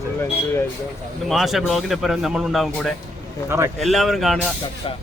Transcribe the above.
ഇന്ന് മാഷ ബ്ലോഗിന്റെ പരം നമ്മളുണ്ടാവും കൂടെ. എല്ലാവരും കാണുക.